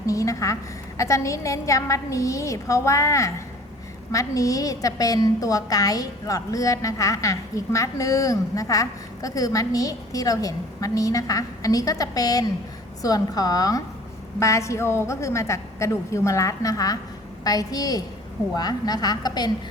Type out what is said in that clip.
นี้นะคะ อาจารย์นี้เน้นย้ำมัดนี้ เพราะว่า มัดนี้จะเป็นตัวไกด์หลอดเลือดนะคะอ่ะอีกมัดหนึ่งนะคะ ก็คือมัดนี้ที่เราเห็นมัดนี้นะคะ อันนี้ก็จะเป็นส่วนของ brachio ก็คือมาจากกระดูก humerus นะคะ ไปที่หัวนะคะ ก็เป็น